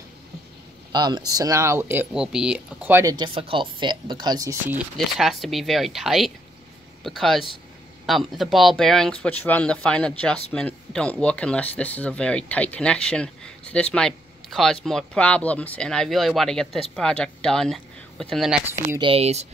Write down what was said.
So now it will be quite a difficult fit because, you see, this has to be very tight because the ball bearings which run the fine adjustment don't work unless this is a very tight connection. So this might cause more problems, and I really want to get this project done within the next few days.